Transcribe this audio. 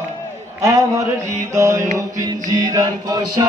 আমার হৃদয় পিঞ্জিরার পোষা।